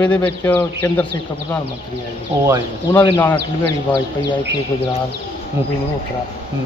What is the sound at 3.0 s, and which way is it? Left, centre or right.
Speech, centre.